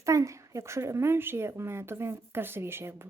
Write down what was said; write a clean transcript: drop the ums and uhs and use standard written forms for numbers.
Фен, якщо менше є у мене, то він красивіший як буде.